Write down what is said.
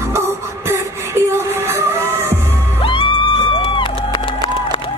Open your heart.